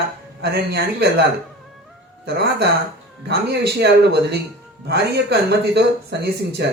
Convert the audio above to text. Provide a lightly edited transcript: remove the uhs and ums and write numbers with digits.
అరణ్యానికి వెళ్ళాలి. తర్వాత గామ్య విషయాల్లో వదిలి భార్య యొక్క అనుమతితో సన్యసించాలి.